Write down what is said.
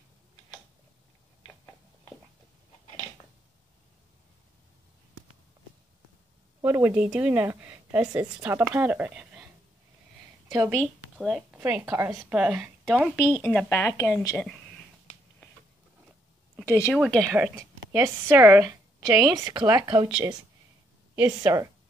What would they do now? This is the top of paragraph. Toby, collect freight cars, but don't be in the back engine, because you will get hurt. Yes, sir. James, collect coaches. Yes, sir.